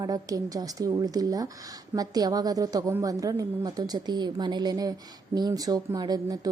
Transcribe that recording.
ಮಾಡೋಕ್ಕೇನು ಜಾಸ್ತಿ ಉಳಿದಿಲ್ಲ. ಮತ್ತು ಯಾವಾಗಾದರೂ ತೊಗೊಂಬಂದ್ರೆ ನಿಮ್ಗೆ ಮತ್ತೊಂದು ಸತಿ ಮನೇಲೇ ನೀಮ್ ಸೋಪ್ ಮಾಡೋದನ್ನ.